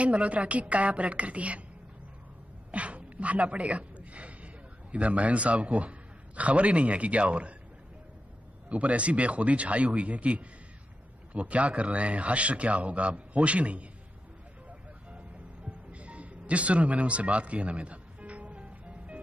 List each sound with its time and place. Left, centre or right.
0.0 s a man's voice: right
2.7 s a sound: right
4.9 s a man's voice: right
8.6 s a man's voice: right
14.7 s music: right